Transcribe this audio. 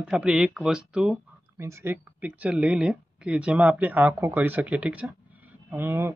આપણે એક વસ્તુ, મીન્સ એક પિક્ચર લઈ લઈએ કે જેમાં આપણે આંખો કરી શકીએ, ઠીક છે. હું.